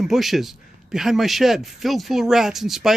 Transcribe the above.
Bushes behind my shed, filled full of rats and spiders.